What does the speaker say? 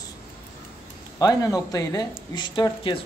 Aynı nokta ile 3-4 kez.